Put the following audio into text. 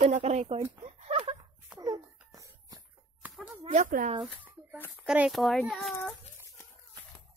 Ito naka-record. Joke lang. Naka-record. Hello.